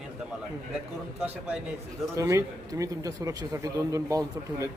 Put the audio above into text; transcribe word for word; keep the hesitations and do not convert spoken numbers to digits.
नेलं मला पॅक करून कशा पाय न्यायचं दररोज. तुम्ही तुम्ही तुमच्या सुरक्षेसाठी दोन दोन बाउन्सर ठेवलेत.